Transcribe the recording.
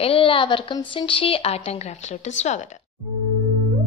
എല്ലാവർക്കും സിൻഷി art and ക്രാഫ്റ്റിലോട്ട് സ്വാഗതം.